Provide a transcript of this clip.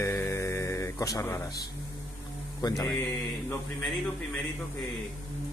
Cosas raras. Cuéntame. Lo primerito que